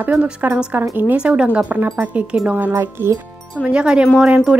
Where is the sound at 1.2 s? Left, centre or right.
Centre.